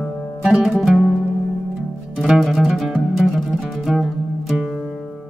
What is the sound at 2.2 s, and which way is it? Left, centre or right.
Music, centre.